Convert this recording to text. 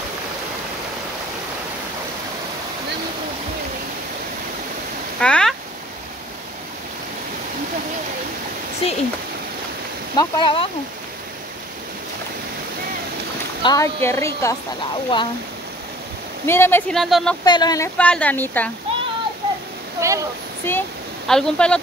¿Ah? Mucho río ahí. Sí. Vamos para abajo. Ay, qué rica está el agua. Mírame si no ando unos pelos en la espalda, Anita. Ay, qué rico. ¿Pelos? Sí. ¿Algún pelo?